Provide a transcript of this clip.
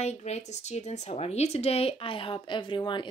Hi great students, how are you today? I hope everyone.